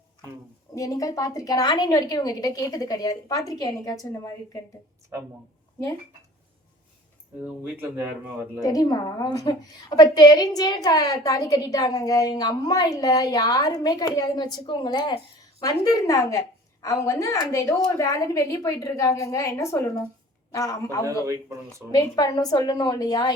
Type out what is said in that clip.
ம். என்னைக்காவது பார்த்திருக்கேன்? நானே இன்ன வரைக்கும் உங்ககிட்ட கேட்டது கிடையாது. பார்த்திருக்கேன் என்னைக்காச்சும் இந்த மாதிரி இருக்குன்ட்டு? ஆமா. ஏன்? இது உங்க வீட்ல இருந்து யாருமே வரல. தெரியுமா? அப்ப தெரிஞ்சே தாலி கட்டிட்டாங்கங்க. எங்க அம்மா இல்ல, யாருமே கிடையாதுன்னு வச்சுக்கோங்களேன். வந்திருந்தாங்க. அவங்க வந்து அந்த ஏதோ ஒரு வேலைன்னு வெளியே போயிட்டு இருக்காங்கங்க. என்ன சொல்லணும்? நான் அவங்க கொஞ்ச நேரம் வெயிட் பண்ணணும்னு சொல்லணும். வெயிட் பண்ணணும் சொல்லணும் இல்லையா?